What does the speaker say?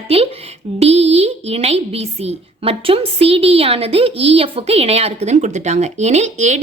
DE இணை PC மற்றும் CD ஆனது இஎஃப்க்கு இணையா இருக்குதுன்னு கொடுத்துட்டாங்க. எனில்.